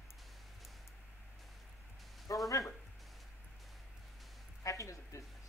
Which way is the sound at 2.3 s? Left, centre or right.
Left.